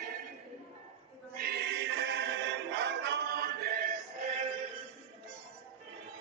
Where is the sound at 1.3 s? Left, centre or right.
Right.